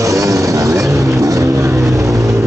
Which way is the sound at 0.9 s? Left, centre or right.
Right.